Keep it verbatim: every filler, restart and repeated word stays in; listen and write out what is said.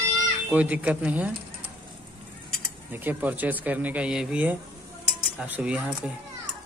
कोई दिक्कत नहीं है। देखिए परचेज करने का ये भी है, आप सब यहाँ पे।